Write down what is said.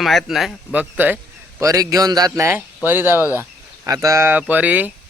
माहीत नाही, बघतोय. परी घेऊन जात नाही. परी जा बघा आता परी.